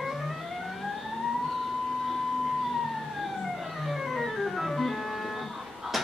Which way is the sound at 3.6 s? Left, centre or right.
Centre.